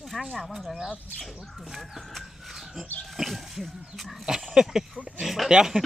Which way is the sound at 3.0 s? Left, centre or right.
Centre.